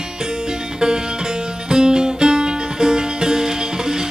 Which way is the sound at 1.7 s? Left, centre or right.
Right.